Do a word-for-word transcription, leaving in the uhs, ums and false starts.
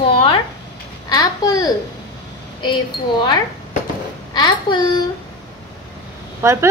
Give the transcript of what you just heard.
For apple. A for apple. Purple.